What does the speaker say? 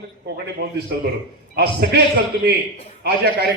कोकणी म्हणून दिसतात बरोबर. आज सगळेच जण तुम्ही आज या कार्य.